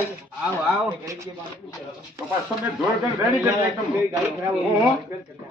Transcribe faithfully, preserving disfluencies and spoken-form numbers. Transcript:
आओ आओ। तो पास सब धोए कर रेडी कर एकदम। ओहो।